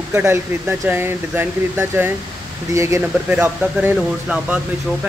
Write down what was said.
का टाइल ख़रीदना चाहें, डिज़ाइन ख़रीदना चाहें, दिए गए नंबर पर राब्ता करें। लाहौर इस्लामाबाद में शॉप है।